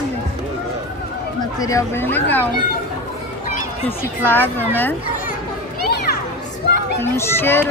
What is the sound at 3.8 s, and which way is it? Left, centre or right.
Speech, centre.